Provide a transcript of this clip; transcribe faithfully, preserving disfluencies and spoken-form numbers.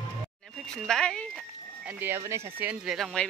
फैफिनबाय उन्दैयाबो नै सासे उन्दुलायलांबाय।